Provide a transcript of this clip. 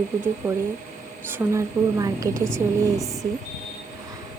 পুজো করে সোনারপুর মার্কেটে চলে এসেছি।